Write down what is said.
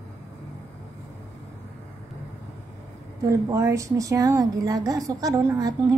12 hours ni siya nga gilaga. So karon ang atong